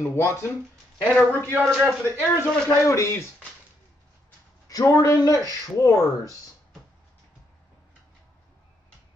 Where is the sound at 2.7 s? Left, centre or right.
Left.